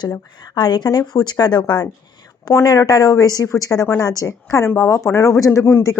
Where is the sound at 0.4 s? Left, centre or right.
Left.